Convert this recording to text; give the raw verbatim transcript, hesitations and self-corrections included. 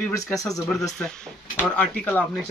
Viewers कैसा ज़बरदस्त है और आर्टिकल आपने।